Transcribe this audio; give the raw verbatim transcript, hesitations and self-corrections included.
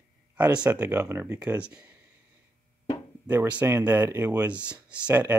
How to set the governor, because they were saying that it was set at